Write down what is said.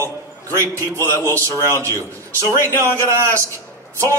Great people that will surround you. So right now I'm going to ask.